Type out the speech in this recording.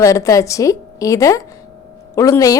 வறுத்தாச்சு. இதை உளுந்தையும்.